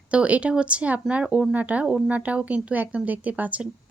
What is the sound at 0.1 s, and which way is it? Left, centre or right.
Speech, right.